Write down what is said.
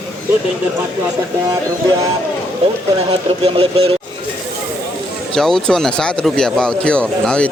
2, 3, 4, 5, 6, 7, 8 રૂપિયા, 1407 રૂપિયા મલિકભાઈ. 1407 રૂપિયા ભાવ થયો નવી.